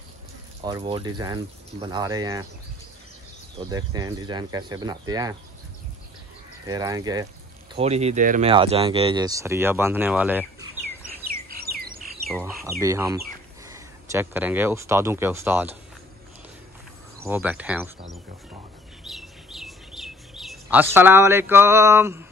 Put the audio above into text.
और वो डिज़ाइन बना रहे हैं। तो देखते हैं डिज़ाइन कैसे बनाते हैं। फिर आएंगे, थोड़ी ही देर में आ जाएंगे ये सरिया बांधने वाले। तो अभी हम चेक करेंगे उस्तादों के उस्ताद, वो बैठे हैं उस्तादों के उस्ताद। अस्सलाम वालेकुम।